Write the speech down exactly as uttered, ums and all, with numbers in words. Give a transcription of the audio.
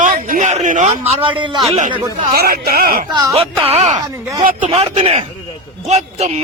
ಇನ್ಯಾರು ನೀನು? ನಾನ್ ಮಾರ್ವಾಡಿ ಇಲ್ಲ. ಇಲ್ಲ. ನಿಂಗೆ ಗೊತ್ತಾ? ಕರೆಕ್ಟ್. ಗೊತ್ತಾ? ಗೊತ್ತಾ? ಗೊತ್ತಾ ನಿಂಗೆ? ಗೊತ್ತು ಮಾಡ್ತೀನಿ, ಗೊತ್ತು.